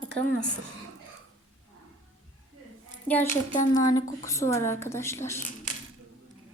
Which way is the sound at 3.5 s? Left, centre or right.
Left.